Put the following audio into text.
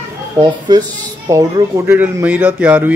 Office powder coated अलमीरा तैयार हुई।